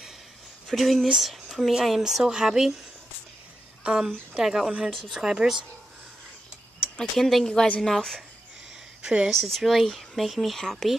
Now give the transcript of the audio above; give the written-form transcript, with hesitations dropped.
For doing this for me. I am so happy that I got 100 subscribers. I can't thank you guys enough for this. It's really making me happy.